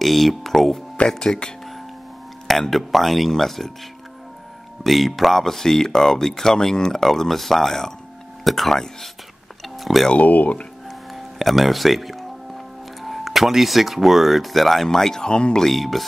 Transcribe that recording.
A prophetic and defining message, the prophecy of the coming of the Messiah, the Christ, their Lord and their Savior. 26 words that I might humbly